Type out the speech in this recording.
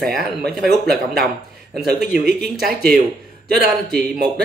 Sẻ mấy cái Facebook là cộng đồng, thành sự có nhiều ý kiến trái chiều, cho nên chị mục đích.